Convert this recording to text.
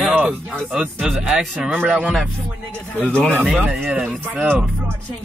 No, it was an accident. Remember that one that Was the one that fell? Yeah, that fell.